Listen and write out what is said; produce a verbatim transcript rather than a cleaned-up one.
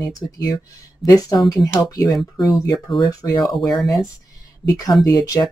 With you. This stone can help you improve your peripheral awareness, become the objective.